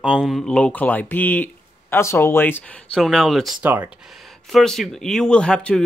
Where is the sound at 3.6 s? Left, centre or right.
Right.